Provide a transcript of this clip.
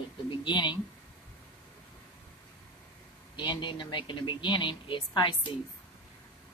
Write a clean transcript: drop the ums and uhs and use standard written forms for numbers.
The beginning, ending and making the beginning is Pisces.